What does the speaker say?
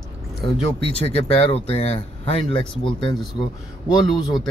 जो पीछे के पैर होते हैं, हाइंड लेग्स बोलते हैं जिसको, वो लूज़ होते।